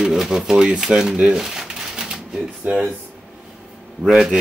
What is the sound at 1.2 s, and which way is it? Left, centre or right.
Shuffling cards, centre.